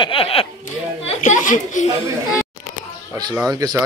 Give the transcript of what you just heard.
अरसलान के साथ।